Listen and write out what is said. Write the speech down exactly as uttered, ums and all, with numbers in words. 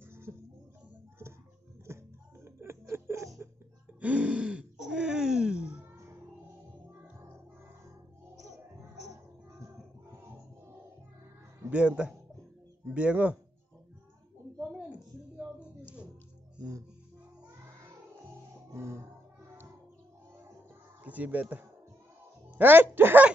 Biang ta. Biang o. Hmm. Hmm. Kichi be ta. Hey!